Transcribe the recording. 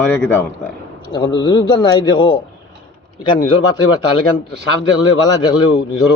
মারিয়া কিতা করতায়? এখন রুজি রোজগার নাই দেখো, ইখান নিজর ভাত খাইবার তাহলে ইখান সাফ দেখলে, বালা দেখলেও নিজর।